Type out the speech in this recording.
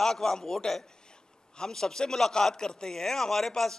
लाख वहाँ वोट है, हम सबसे मुलाकात करते हैं। हमारे पास।